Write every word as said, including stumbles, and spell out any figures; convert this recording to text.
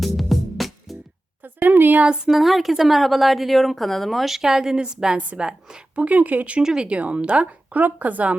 Tasarım dünyasından herkese merhabalar diliyorum. Kanalıma hoş geldiniz. Ben Sibel. Bugünkü üçüncü videomda crop kazağımı